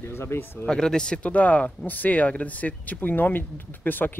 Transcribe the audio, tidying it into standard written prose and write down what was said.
Deus abençoe. Agradecer toda, não sei, agradecer, tipo, em nome do pessoal que